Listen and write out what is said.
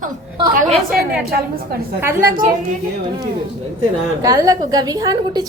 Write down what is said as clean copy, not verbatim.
వేసేయండి అట్లా. కదలకు. అంతేనా? కదలకు. విహాన్ గుట్టి.